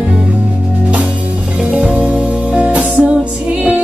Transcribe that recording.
So take.